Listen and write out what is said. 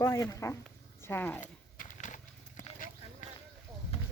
ก้อยนะคะ ใช่